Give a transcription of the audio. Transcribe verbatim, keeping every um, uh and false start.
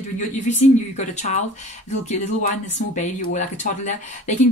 When you, if you've seen you've got a child, a little, little one, a small baby, or like a toddler, they can